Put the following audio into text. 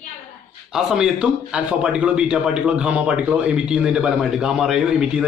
ആ സമയത്തും alpha പാർട്ടിക്കിളോ beta പാർട്ടിക്കിളോ gamma പാർട്ടിക്കിളോ emit ചെയ്യുന്നതിന്റെ ഫലമായിട്ട്, ഗാമ റേയോ എമിറ്റ് ചെയ്യുന്നതിന്റെ.